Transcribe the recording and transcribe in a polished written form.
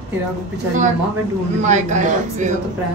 तेरा बेचारी मम्मा मैं ढूंढ My kind of view.